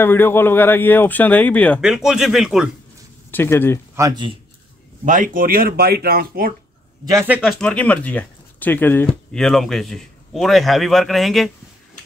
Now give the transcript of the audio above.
Video call वगैरह की ये ऑप्शन रहेगी भैया? बिल्कुल जी बिल्कुल। ठीक है जी। हाँ जी, by courier by transport, जैसे कस्टमर की मर्जी है। ठीक है जी। ये लो मुकेश जी, पूरे हैवी वर्क रहेंगे।